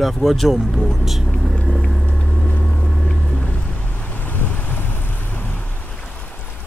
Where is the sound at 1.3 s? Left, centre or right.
Centre.